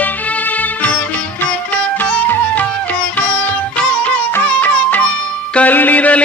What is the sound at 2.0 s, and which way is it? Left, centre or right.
Music, left.